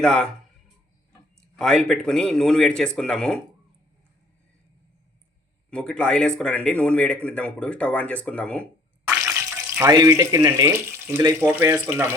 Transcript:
Oil పెట్టుకుని నూనె వేడి చేసుకుందాము. మూకిట్లో ఆయిల్ వేసుకున్నానండి. నూనె వేడెక్కనిద్దాము. ఇప్పుడు స్టవ్ ఆన్ చేసుకుందాము. ఆయిల్ వీటెక్కిందండి. ఇందులో ఈ పోపు వేసుకుందాము.